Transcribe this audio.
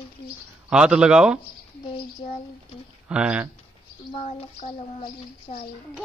हाथ लगाओ। हाँ।